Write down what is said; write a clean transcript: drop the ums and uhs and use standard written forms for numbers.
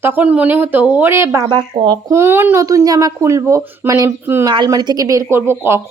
তখন মনে হতো ওরে বাবা, কখন নতুন জামা খুলবো, মানে আলমারি থেকে বের করবো, কখন।